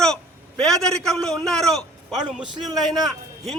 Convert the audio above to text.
పేదరికంలో ఉన్నారో వాళ్ళు ముస్లింలైనా.